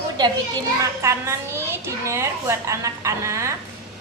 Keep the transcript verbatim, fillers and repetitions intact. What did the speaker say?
Udah bikin makanan nih, dinner buat anak-anak.